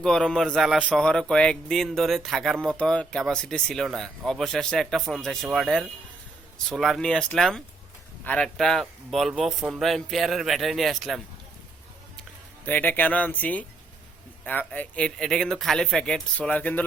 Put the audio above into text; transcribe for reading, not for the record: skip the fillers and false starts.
গরমের জ্বালা শহরে কয়েকদিন ধরে থাকার মতো ক্যাপাসিটি ছিল না। অবশেষে একটা 50 ওয়াটের সোলার নিয়ে আসলাম, আর একটা বলবো 15 এম্পিয়ারের ব্যাটারি নিয়ে আসলাম। তো এটা কেন আনছি, এটা কিন্তু খালি প্যাকেট, সোলার কিন্তু।